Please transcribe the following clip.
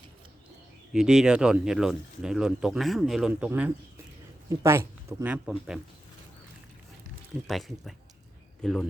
อยู่ดีเดี๋ยวหล่นเดี๋ยวหล่นเดี๋ยวหล่นตกน้ำเดี๋ยวหล่นตกน้ำ ขึ้นไปตกน้ำปอมแปม ขึ้นไปขึ้นไป เดี๋ยวหล่น